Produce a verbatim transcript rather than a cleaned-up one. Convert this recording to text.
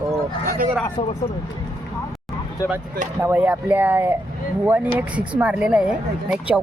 ना भाई, आपल्या बुवानी एक सिक्स मारलेला आहे, एक चौका.